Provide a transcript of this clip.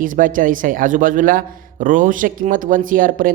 30 bye 40 आहे. आजूबाजूला रोहाऊसच्या किंमत 1 CRपर्यंत.